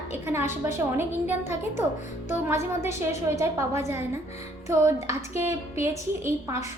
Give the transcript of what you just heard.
এখানে আশেপাশে অনেক ইন্ডিয়ান থাকে তো মাঝে মধ্যে শেষ হয়ে যায়, পাওয়া যায় না। তো আজকে পেয়েছি এই 500।